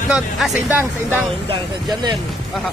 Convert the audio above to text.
No, sa Indang, sa Indang. Oh, Indang, sa Janel.